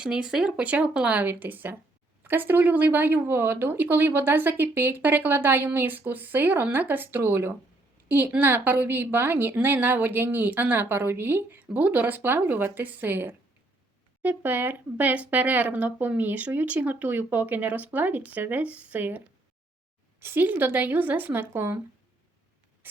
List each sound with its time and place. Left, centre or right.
0.0 s speech: centre; by 21.8 s right